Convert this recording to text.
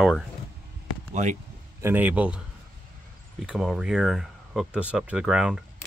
Power light enabled. We come over here, hook this up to the ground.